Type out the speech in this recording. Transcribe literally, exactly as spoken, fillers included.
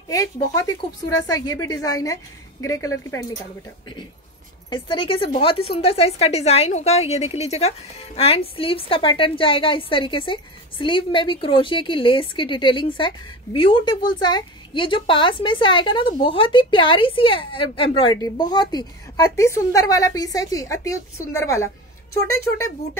एक बहुत ही खूबसूरत सा ये भी डिजाइन है। ग्रे कलर की पैंट निकालो बेटा। इस तरीके से बहुत ही सुंदर सा इसका डिजाइन होगा, ये देख लीजिएगा। एंड स्लीव्स का पैटर्न जाएगा इस तरीके से। स्लीव में भी क्रोशिया की लेस की डिटेलिंग्स है, ब्यूटीफुल सा है। ये जो पास में से आएगा ना तो बहुत ही प्यारी सी एम्ब्रॉयडरी, बहुत ही अति सुंदर वाला पीस है जी, अति सुंदर वाला। छोटे छोटे बूटे।